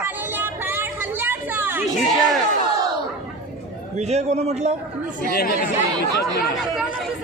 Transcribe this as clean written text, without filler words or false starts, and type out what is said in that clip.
झालेल्या भ्याड हल्ल्याचा विजय कोण म्हटलं?